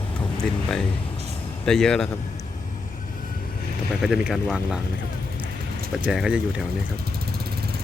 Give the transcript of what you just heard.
ถมดินไป ได้เยอะแล้วครับ ต่อไปก็จะมีการวางรางนะครับ ประแจก็จะอยู่แถวนี้ครับ